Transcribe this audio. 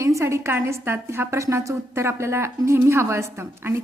जैन साडी का नेसतात ह्या प्रश्नाचं उत्तर आपल्याला नेहमी हवं असतं आणि.